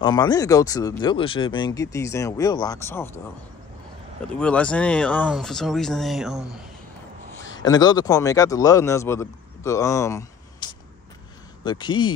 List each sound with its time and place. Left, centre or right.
0.0 s speech: centre
4.2 s speech: centre
7.5 s speech: centre